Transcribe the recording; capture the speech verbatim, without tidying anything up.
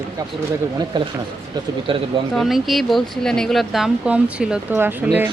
কাপড়ের ব্যাগের অনেক কালেকশন আছে। এটা হচ্ছে ভিতরে যে লং। তো অনেকেই বলছিলেন এগুলোর দাম কম ছিল, তো আসলে।